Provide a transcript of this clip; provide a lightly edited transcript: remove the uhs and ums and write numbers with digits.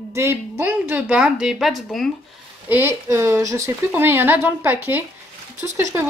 Des bombes de bain, des bath bombes. Et je sais plus combien il y en a dans le paquet. Tout ce que je peux vous